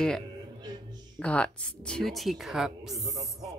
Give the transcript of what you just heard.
Got 2 teacups.